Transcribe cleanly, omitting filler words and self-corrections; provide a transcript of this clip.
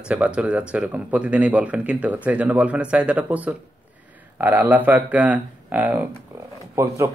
বা চলে যাচ্ছে, এরকম প্রতিদিনই বলপেন কিনতে হচ্ছে। এই জন্য বলপেনের চাহিদাটা প্রচুর। আর আল্লাহ পাক পবিত্র।